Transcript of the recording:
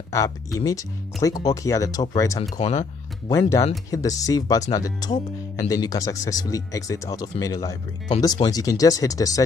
App image. Click OK at the top right hand corner. When done, hit the save button at the top and then you can successfully exit out of menu library. From this point, you can just hit the search